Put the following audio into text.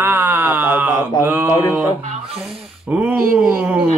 เป่าเป่าเป่าเป่าดิเป่า อู้